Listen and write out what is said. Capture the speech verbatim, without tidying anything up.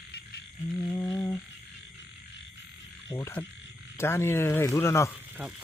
อืม โอ้ถ้า จ้านี่ได้รู้แล้วเนาะ ครับ